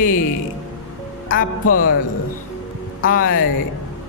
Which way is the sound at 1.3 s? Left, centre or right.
Left.